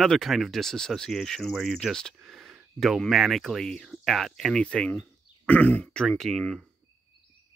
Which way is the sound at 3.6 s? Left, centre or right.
Centre.